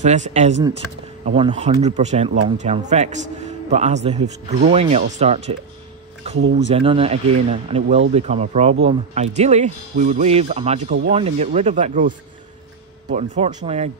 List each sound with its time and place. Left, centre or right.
0.0 s speech: right
6.7 s speech: centre
13.1 s speech: centre